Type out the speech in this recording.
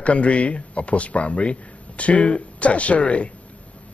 Secondary or post-primary to tertiary.